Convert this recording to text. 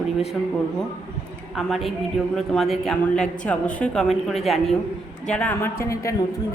পরিবেশন করব। আমার এই ভিডিওগুলো তোমাদের কেমন লাগছে অবশ্যই কমেন্ট করে জানিও। যারা আমার চ্যানেলটা নতুন।